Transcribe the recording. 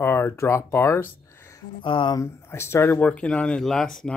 Are drop bars. I started working on it last night.